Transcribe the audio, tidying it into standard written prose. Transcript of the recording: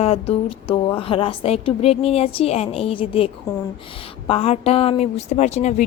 দূর, তো রাস্তায় একটু ব্রেক নিয়ে যাচ্ছি। অ্যান্ড এই যে দেখুন পাহাড়টা, আমি বুঝতে পারছি না।